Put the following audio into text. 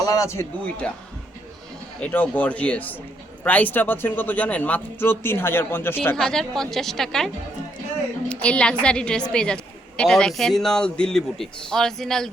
Colour আছে দুইটা, এটাও গর্জিয়াস। প্রাইসটা পাচ্ছেন কত জানেন? মাত্র 3050 টাকা। 3050 টাকায় এই লাক্সারি ড্রেস পেয়ে যাচ্ছে। এটা দেখেন, original Delhi boutiques. Original.